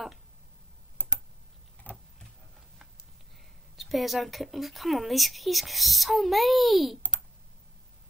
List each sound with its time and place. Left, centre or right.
1.0 s computer keyboard: left
3.7 s a woman's voice: centre